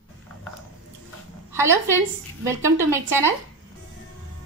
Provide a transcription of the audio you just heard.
Hello friends, welcome to my channel.